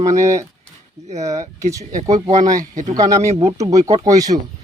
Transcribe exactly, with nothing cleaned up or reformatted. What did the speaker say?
মানে এ, কিছু একোৱে পোৱা নাই। সেইটো কাৰণে আমি ভোটটো বয়কট কৰিছোঁ।